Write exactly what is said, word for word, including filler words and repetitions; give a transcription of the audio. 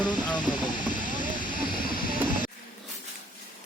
করুন, আনন্দ করুন।